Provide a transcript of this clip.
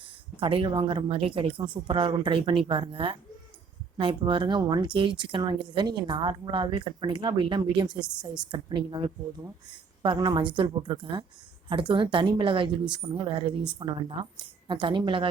கடையில் வாங்குற மாதிரியே கிடைக்கும். சூப்பராக இருக்கும், ட்ரை பண்ணி பாருங்கள். நான் இப்போ பாருங்கள் 1 kg chicken வாங்கியிருக்கேன். நீங்கள் நார்மலாகவே கட் பண்ணிக்கலாம், அப்படி இல்லை medium size cut பண்ணிக்கினாவே போதும். பாருங்கள், நான் மஞ்சத்தூள் போட்டிருக்கேன். அடுத்து வந்து தனி மிளகாய் தூள் யூஸ் பண்ணுங்கள், வேறு எதுவும் யூஸ் பண்ண வேண்டாம். நான் தனி மிளகாய்.